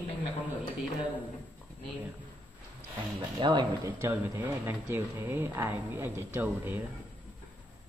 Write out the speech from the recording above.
Anh là con người như thế đâu. Nên Anh vẫn đéo anh phải chạy chơi như thế, anh đang trêu thế, ai nghĩ anh chạy trâu thế đó.